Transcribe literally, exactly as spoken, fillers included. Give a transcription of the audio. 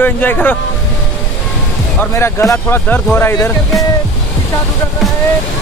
Enjoy करो। और मेरा गला थोड़ा दर्द हो रहा है इधर।